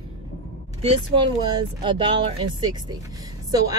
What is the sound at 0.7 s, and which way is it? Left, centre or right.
A child's voice, centre.